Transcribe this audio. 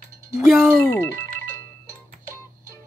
Yo!